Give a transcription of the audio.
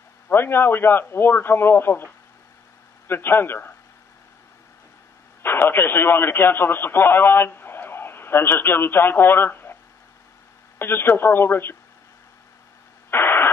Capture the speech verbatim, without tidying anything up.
Right now we got water coming off of the tender. Okay, so you want me to cancel the supply line and just give them tank water? You just confirm with Richard.